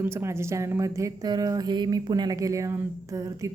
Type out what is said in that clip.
तुमचं माझ्या चॅनलमध्ये. तर हे मी पुण्याला गेल्यानंतर.